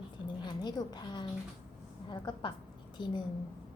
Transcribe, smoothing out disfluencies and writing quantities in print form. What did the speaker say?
อีกทีหนึ่งหันให้ถูกทาง นะคะแล้วก็ปักอีกทีหนึ่ง